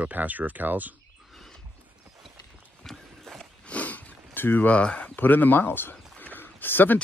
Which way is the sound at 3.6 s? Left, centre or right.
Left.